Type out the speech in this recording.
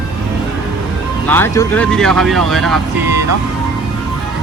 หลายจุดกันเลยทีเดียวครับพี่น้องเอ๋ยนะครับที่เนาะ